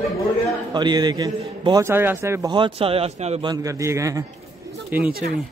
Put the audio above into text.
और ये देखें बहुत सारे रास्ते यहाँ पे बंद कर दिए गए हैं। ये नीचे भी।